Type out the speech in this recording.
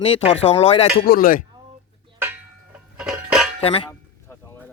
นี่ถอด200ได้ทุกรุ่นเลย ใช่ไหม ถอด200